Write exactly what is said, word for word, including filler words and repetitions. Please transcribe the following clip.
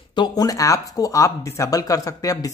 तो उन ऐप्स को आप डिसेबल कर सकते हैं।